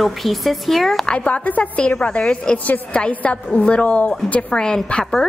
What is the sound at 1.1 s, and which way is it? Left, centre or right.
A woman's voice, left.